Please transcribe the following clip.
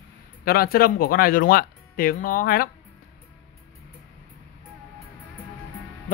Cái đoạn chất âm của con này rồi đúng không ạ? Tiếng nó hay lắm.